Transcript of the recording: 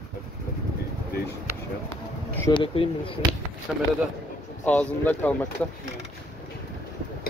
Hafif bir değişik bir şey yap. Şöyle koyayım mı şunu? Kamerada ağzında kalmakta.